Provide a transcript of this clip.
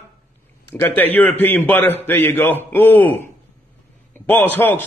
Got that European butter. There you go. Ooh. Boss Hog.